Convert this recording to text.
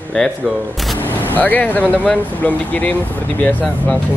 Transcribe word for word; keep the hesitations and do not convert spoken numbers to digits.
Let's go. Oke teman-teman, sebelum dikirim seperti biasa langsung